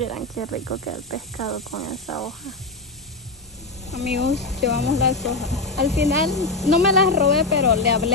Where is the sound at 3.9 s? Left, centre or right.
Left.